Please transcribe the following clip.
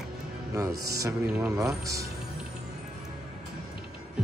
No, 71 bucks.